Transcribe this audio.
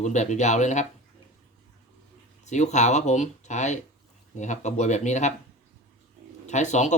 แบบยาวๆเลยนะครับ ซีอิ๊วขาวครับผมใช้ นี่ครับกระบวยแบบนี้นะครับ ใช้2กระ